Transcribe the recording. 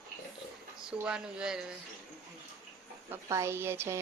સુવાનું જોઈએ હવે. પપ્પા આવી ગયા છે.